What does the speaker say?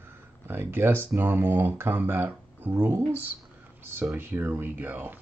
I guess, normal combat rules. So here we go.